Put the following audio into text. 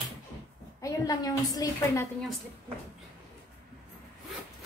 Ayun lang yung slipper natin, yung slip.